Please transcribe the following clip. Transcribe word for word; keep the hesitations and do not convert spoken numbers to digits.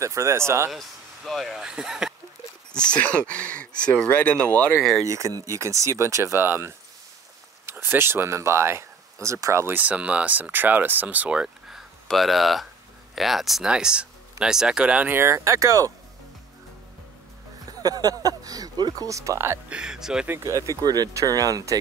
It for this, huh? Oh, this, oh yeah. So, so right in the water here, you can you can see a bunch of um, fish swimming by. Those are probably some uh, some trout of some sort. But uh, yeah, it's nice. Nice echo down here. Echo! What a cool spot. So I think I think we're gonna turn around and take.